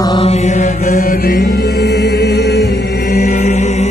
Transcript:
நாயகரே.